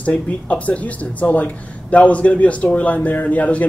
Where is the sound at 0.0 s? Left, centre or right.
Left.